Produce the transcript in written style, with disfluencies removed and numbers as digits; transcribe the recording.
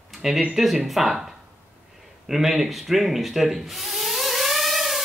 And it does in fact remain extremely steady.